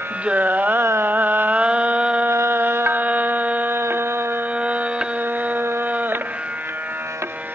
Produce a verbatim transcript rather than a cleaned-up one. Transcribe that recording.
Ja.